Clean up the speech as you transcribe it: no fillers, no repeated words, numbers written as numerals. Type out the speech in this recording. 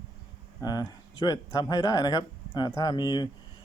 ช่วยทำให้ได้นะครับถ้ามี